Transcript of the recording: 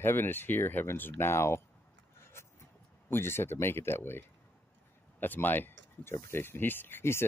Heaven is here, heaven's now. We just have to make it that way. That's my interpretation. He said.